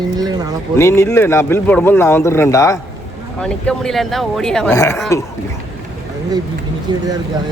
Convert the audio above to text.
நீ நில்லு, நான் பில் போடும்போது நான் வந்துடுறேன்டா. அவன் நிக்க முடியலன்னு தான் ஓடியா வந்தான். எங்க இப்படி நிக்க வேண்டியதா இருக்கு.